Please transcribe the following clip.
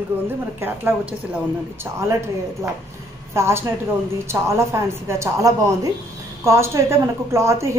ఉంది. మన క్యాట్లాగ్ వచ్చేసి ఇలా ఉందండి. చాలా ఇట్లా ఫ్యాషనేట్గా ఉంది, చాలా ఫ్యాన్సీగా, చాలా బాగుంది. కాస్ట్ అయితే మనకు క్లాత్.